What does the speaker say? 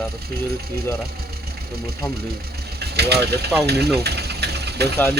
आता सुजर येते जरा, त्यामुळे थांबलोय. वाजल्यात 8:45. बस आली.